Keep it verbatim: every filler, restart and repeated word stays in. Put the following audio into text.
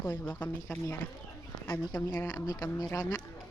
Ko, baka may kamera. Ay, may kamera, may kamera nga.